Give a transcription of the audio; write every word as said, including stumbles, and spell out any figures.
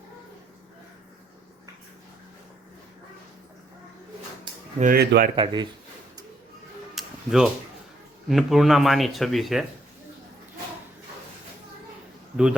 જય દ્વારકાધીશ. જો, અન્નપૂર્ણા માની છબી છે. દૂધ.